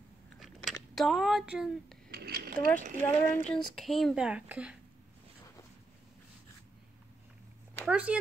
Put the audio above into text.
Dodge and the rest of the other engines came back. Percy.